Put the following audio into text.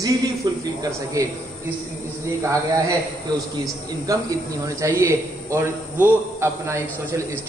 Easily fulfil कर सके। इसलिए कहा गया है कि उसकी इनकम इतनी होनी चाहिए और वो अपना एक सोशल।